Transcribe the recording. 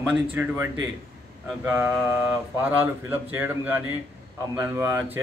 సంబంధించినటువంటి ఫారాలు ఫిలప్ చేయడం కానీ.